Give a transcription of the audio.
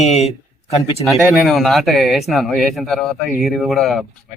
కనిపించింది? అంటే నేను నాటు వేసినాను. వేసిన తర్వాత ఈరి కూడా.